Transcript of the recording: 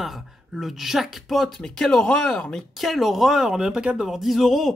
Le jackpot, mais quelle horreur, mais quelle horreur, on n'est même pas capable d'avoir 10 euros.